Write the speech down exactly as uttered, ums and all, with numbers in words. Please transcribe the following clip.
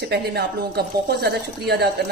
से पहले मैं आप लोगों का बहुत ज्यादा शुक्रिया अदा करना।